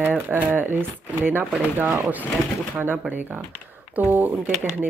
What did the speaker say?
Risk लेना पड़ेगा और स्टेप उठाना पड़ेगा। तो उनके कहने।